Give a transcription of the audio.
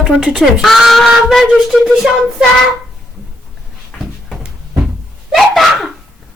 Czy czymś. A, będziesz 3000! Leta!